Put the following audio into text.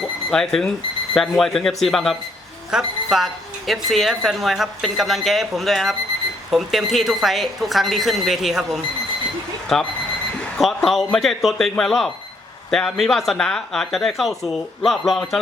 อะไรถึงแฟนมวยถึง FC บ้างครับ ครับฝาก FC และแฟนมวยครับเป็นกำลังใจให้ผมด้วยนะครับ ผมเต็มที่ทุกไฟท์ทุกครั้งที่ขึ้นเวทีครับผม ครับ เกาะเต่าไม่ใช่ตัวเต็งมวยรอบ แต่มีวาสนาอาจจะได้เข้าสู่รอบรองชนะ